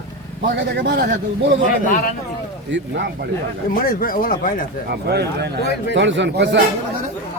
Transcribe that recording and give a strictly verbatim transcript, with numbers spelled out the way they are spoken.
પાકા કે મારા છે તો બોલો તો. એ નામ પડે. એ મનીષભાઈ ઓલા ભાઈના છે. હા ભાઈ, ત્રણસો ને પચાસ.